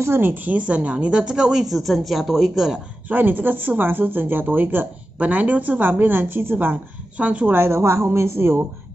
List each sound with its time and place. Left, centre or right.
0.0 s a woman's voice: right; by 2.8 s centre
3.1 s speech: right
7.5 s a woman's voice: right